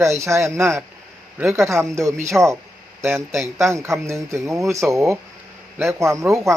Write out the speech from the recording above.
ใดใช้อำนาจ หรือกระทำโดยมิชอบ แต่แต่งตั้งคำนึงถึงอาวุโส และความรู้ความ